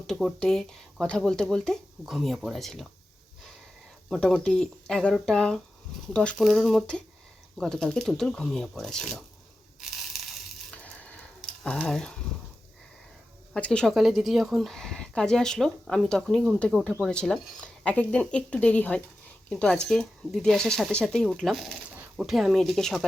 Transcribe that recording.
করতে করতে কথা বলতে বলতে ঘুমিয়ে পড়েছিল। মোটামুটি 11টা 10-15-র মধ্যে গতকালকে তুলতুল ঘুমিয়ে পড়েছিল। আর আজকে সকালে দিদি যখন কাজে আসলো, আমি তখনই ঘুম থেকে উঠে পড়েছিলাম। এক এক দিন একটু দেরি হয়, কিন্তু আজকে দিদি আসার সাথে সাথেই উঠলাম। উঠে আমি এদিকে সকাল।